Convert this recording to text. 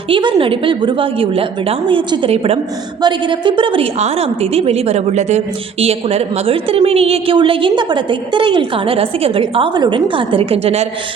இவர் நடிப்பில் உருவாகியுள்ள விடாமுயற்சி திரைப்படம் வருகிற பிப்ரவரி 6ஆம் தேதி வெளிவரவுள்ளது. இயக்குனர் மகிழ் திருமேனி இயக்கியுள்ள இந்த படத்தை திரையில் காண ரசிகர்கள் ஆவலுடன் காத்திருக்கின்றனர்.